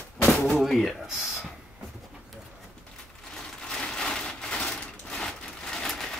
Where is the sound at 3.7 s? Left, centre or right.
Centre.